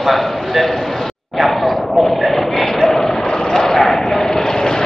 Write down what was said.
Mà để nhằm vào mục đích duy nhất đó là.